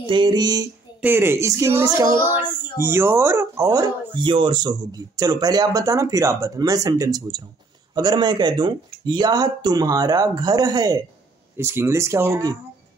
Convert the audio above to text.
तेरी, तेरे। इसकी इंग्लिश क्या होगी? योर और योर्स होगी। चलो पहले आप बताना फिर आप बताना, मैं सेंटेंस पूछ रहा हूँ। अगर मैं कह दूं यह तुम्हारा घर है, इसकी इंग्लिश क्या होगी?